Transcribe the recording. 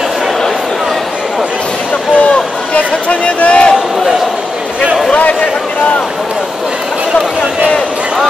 잡고, 천천히 해야 돼. 계속 돌아야 돼, 상민아. 상대 바꾸면 안 돼.